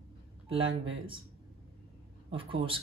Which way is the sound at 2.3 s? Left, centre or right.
Centre.